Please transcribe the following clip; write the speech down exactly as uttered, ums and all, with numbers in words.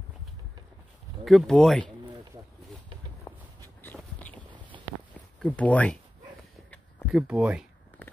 Good boy. Good boy. Good boy.